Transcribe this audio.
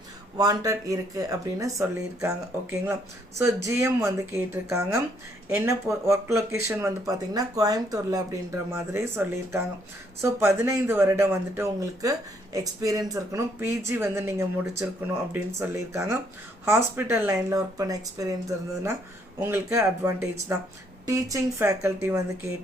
Wanted இருக்குது அப்படின்னு சொல்லியிருக்காங்க. ஓகேங்களா? ஸோ ஜிஎம் வந்து கேட்டிருக்காங்க. என்ன ஒர்க் லொக்கேஷன் வந்து பார்த்திங்கன்னா கோயம்புத்தூரில் அப்படின்ற மாதிரி சொல்லியிருக்காங்க. ஸோ 15 வருடம் வந்துட்டு உங்களுக்கு எக்ஸ்பீரியன்ஸ் இருக்கணும். பிஜி வந்து நீங்கள் முடிச்சிருக்கணும் அப்படின்னு சொல்லியிருக்காங்க. ஹாஸ்பிட்டல் லைனில் ஒர்க் பண்ண எக்ஸ்பீரியன்ஸ் இருந்ததுன்னா உங்களுக்கு அட்வான்டேஜ் தான். டீச்சிங் ஃபேக்கல்ட்டி வந்து.